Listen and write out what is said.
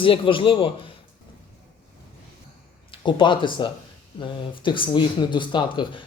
Як важливо копатися в тих своїх недостатках.